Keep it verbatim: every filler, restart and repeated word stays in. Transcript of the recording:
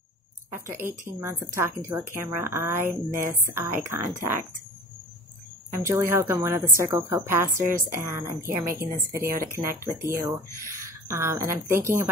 After eighteen months of talking to a camera, I miss eye contact. I'm Julie Hoke, I'm one of the Circle of Hope pastors, and I'm here making this video to connect with you. Um, and I'm thinking about